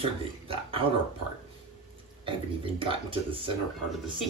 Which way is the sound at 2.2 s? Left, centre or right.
Centre.